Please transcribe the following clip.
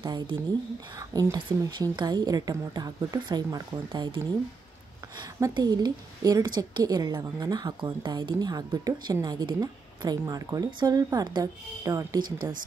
ಇದ್ದೀನಿ. 8 ಹಸಿಮೆಣ್ಸಿನ್ಕಾಯಿ, 2 ಟೊಮೊಟೊ ಹಾಕ್ಬಿಟ್ಟು ಫ್ರೈ ಮಾಡ್ಕೊತಾ ಇದ್ದೀನಿ. ಮತ್ತು ಇಲ್ಲಿ 2 ಚಕ್ಕೆ 2 ಲವಂಗನ ಹಾಕ್ಕೊತಾ ಇದ್ದೀನಿ. ಹಾಕಿಬಿಟ್ಟು ಚೆನ್ನಾಗಿ ಇದನ್ನು ಫ್ರೈ ಮಾಡ್ಕೊಳ್ಳಿ. ಸ್ವಲ್ಪ ಅರ್ಧ ಟೀ ಚಮಚ.